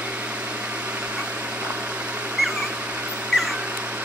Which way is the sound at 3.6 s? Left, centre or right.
Right.